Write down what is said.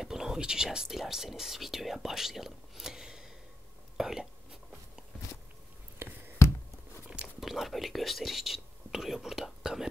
Bunu içeceğiz. Dilerseniz videoya başlayalım. Öyle. Bunlar böyle gösteriş için duruyor burada. Kamera.